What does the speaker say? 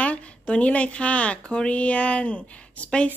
ตัวนี้เลยค่ะ Korean Spicy.